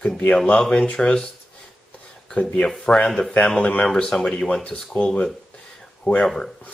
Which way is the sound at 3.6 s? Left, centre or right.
Left.